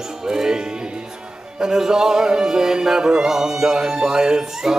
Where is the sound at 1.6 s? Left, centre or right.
Centre.